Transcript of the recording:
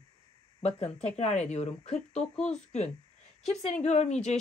Bakın tekrar ediyorum, 49 gün. Kimsenin görmeyeceği.